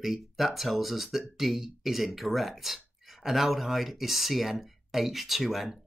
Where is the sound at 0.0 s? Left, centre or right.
Centre.